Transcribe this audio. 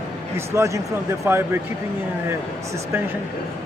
Dislodging from the fiber, keeping it in a suspension.